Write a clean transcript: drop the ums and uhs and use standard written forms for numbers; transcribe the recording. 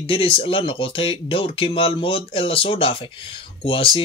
Deris la noqotay dhowrkii maalmood ee lasoo dhaafay, kuwaasi.